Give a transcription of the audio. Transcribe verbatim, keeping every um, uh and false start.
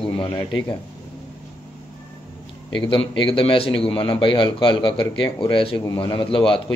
घुमाना है, ठीक है। एकदम एकदम ऐसे नहीं घुमाना भाई, हल्का हल्का करके और ऐसे घुमाना, मतलब हाथ को।